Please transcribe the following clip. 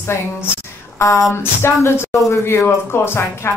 things. Standards overview, of course, I can.